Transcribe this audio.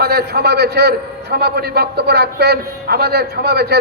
আমাদের সমাবেশের সমাপনী বক্তব্য রাখবেন আমাদের সমাবেশের।